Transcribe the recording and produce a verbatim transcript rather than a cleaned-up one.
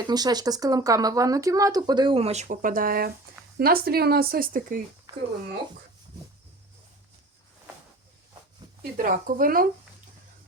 Мішечка з килимками в ванну кімнату, подивимось, що попадає. На столі у нас ось такий килимок під раковину.